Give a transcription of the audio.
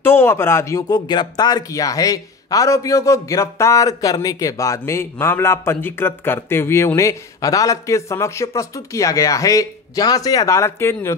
दो अपराधियों को गिरफ्तार किया है। आरोपियों को गिरफ्तार करने के बाद में मामला पंजीकृत करते हुए उन्हें अदालत के समक्ष प्रस्तुत किया गया है, जहां से अदालत के।